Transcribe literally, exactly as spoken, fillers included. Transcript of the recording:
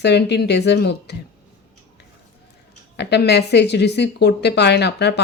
Seventeen ডেজের মধ্যে একটা message receive করতে পারেন আপনার।